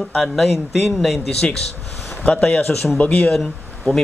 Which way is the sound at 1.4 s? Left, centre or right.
Centre.